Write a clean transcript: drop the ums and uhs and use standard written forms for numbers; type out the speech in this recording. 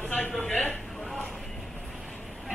晒腳嘅。